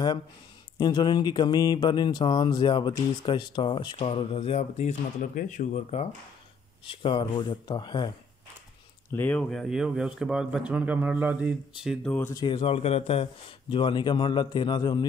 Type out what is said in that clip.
है। इंसुलिन की कमी पर इंसान ज़ियाबतीस का शिकार होता है। ज़ियाबतीस मतलब कि शुगर का शिकार हो जाता है। ले हो गया, ये हो गया। उसके बाद बचपन का मरहला जी 2 से 6 साल का रहता है। जवानी का मरहला 13 से 19।